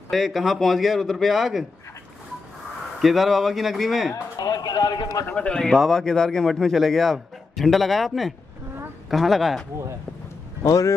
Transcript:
अरे कहाँ पहुँच गया रुद्रप्रयाग? केदार बाबा की नगरी में, बाबा केदार के मठ में चले गए आप। झंडा लगाया आपने? हाँ। कहाँ लगाया? वो है। और।